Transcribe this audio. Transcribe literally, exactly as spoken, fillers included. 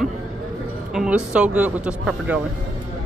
And it's so good with this pepper jelly.